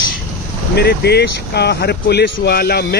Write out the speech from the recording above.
मेरे देश का हर पुलिस वाला। मैं।